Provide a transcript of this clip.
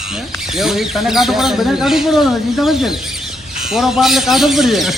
એવું એ તને કાઢવું પડે, બધાને કાઢવું પડવાનું, ચિંતા મત કર. કોરો પાર એટલે કાઢવું જ પડી જાય.